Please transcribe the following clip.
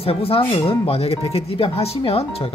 세부사항은 만약에 백캣 입양하시면 저희가